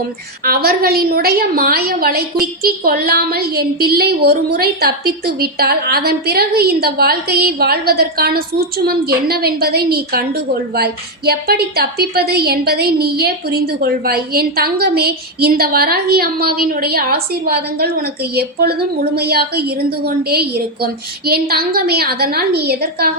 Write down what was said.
அவர்களினுடைய மாய வலை சிக்கிக் கொள்ளாமல் என் பிள்ளை ஒரு முறை தப்பித்து விட்டால் அதன் பிறகு இந்த வாழ்க்கையை வாழ்வதற்கான சூட்சுமம் என்னவென்பதை நீ கண்டுகொள்வாய். எப்படி தப்பிப்பது என்பதை நீயே புரிந்து கொள்வாய். என் தங்கமே, இந்த வராகி அம்மாவினுடைய ஆசீர்வாதங்கள் உனக்கு எப்பொழுதும் முழுமையாக இருந்து கொண்டே இருக்கும். என் தங்கமே, அதனால் நீ எதற்காக